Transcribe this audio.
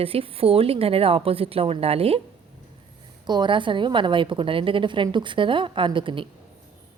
Folding అనేది ఆపోజిట్లో ఉండాలి. కోరాస్ అనేవి మన వైపుకు ఉండాలి, ఎందుకంటే ఫ్రంట్ హుక్స్ కదా అందుకని.